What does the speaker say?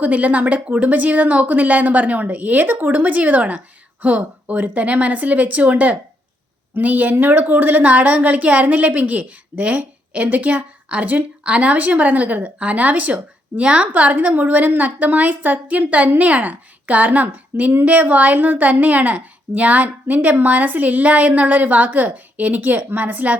നോക്കുന്നില്ല, നമ്മുടെ കുടുംബജീവിതം നോക്കുന്നില്ല എന്ന് പറഞ്ഞുകൊണ്ട്. ഏത് കുടുംബജീവിതമാണ്? ഹോ, ഒരുത്തനെ മനസ്സിൽ വെച്ചുകൊണ്ട് നീ എന്നോട് കൂടുതൽ നാടകം കളിക്കുകയായിരുന്നില്ലേ പിങ്കി? ദേ എന്തൊക്കെയാ അർജുൻ, അനാവശ്യം പറയാൻ നിൽക്കരുത്. അനാവശ്യോ? ഞാൻ പറഞ്ഞത് മുഴുവനും നഗ്നമായ സത്യം തന്നെയാണ്. കാരണം നിന്റെ വായിൽ നിന്ന് തന്നെയാണ് ഞാൻ നിന്റെ മനസ്സിലില്ല എന്നുള്ളൊരു വാക്ക് എനിക്ക് മനസ്സിലാക്കാൻ.